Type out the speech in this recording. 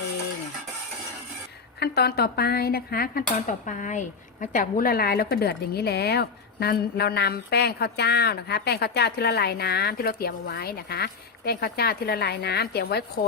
ง ขั้นตอนต่อไปนะคะ ขั้นตอนต่อไปหลังจากวุ้นละลายแล้วก็เดือดอย่างนี้แล้วเรานำแป้งข้าวเจ้านะคะ แป้งข้าวเจ้าที่ละลายน้ำที่เราเตรียมเอาไว้นะคะ แป้งข้าวเจ้าที่ละลายน้ำเตรียมไว้คน